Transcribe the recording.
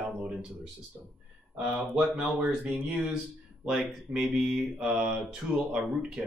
Download into their system. What malware is being used, like maybe a tool, a rootkit.